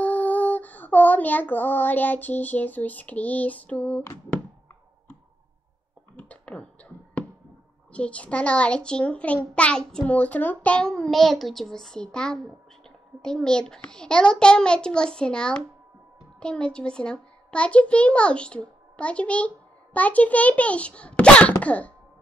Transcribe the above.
Oh, minha glória de Jesus Cristo. Pronto, pronto. Gente, tá na hora de enfrentar esse monstro. Eu não tenho medo de você, tá, monstro? Não tenho medo. Eu não tenho medo de você, não. Não tenho medo de você, não. Pode vir, monstro. Pode vir. Pode vir, bicho. Tchoca!